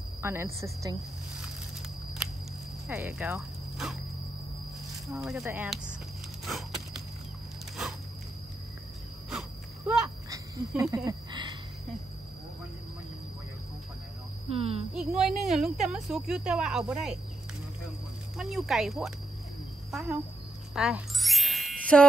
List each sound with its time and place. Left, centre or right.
0.2 s a woman's voice: centre
2.9 s speech: centre
5.0 s a woman's voice: centre
9.3 s a sound: centre
14.5 s a woman's voice: centre
15.0 s a woman's voice: centre
18.4 s a woman's voice: centre
20.7 s music: centre